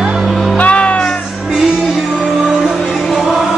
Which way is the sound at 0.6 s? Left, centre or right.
Left.